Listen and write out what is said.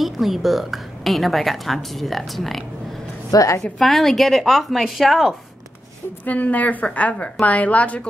Neatly book. Ain't nobody got time to do that tonight. But I could finally get it off my shelf. It's been there forever. My logical